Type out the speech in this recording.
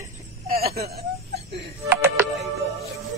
Oh my God.